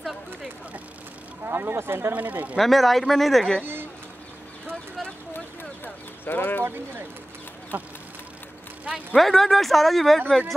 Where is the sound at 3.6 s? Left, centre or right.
Right.